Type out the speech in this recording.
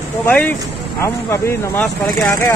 तो भाई हम अभी नमाज पढ़ के आ गए।